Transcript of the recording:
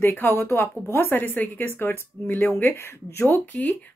देखा होगा तो आपको बहुत सारे इस तरीके के स्कर्ट्स मिले होंगे जो कि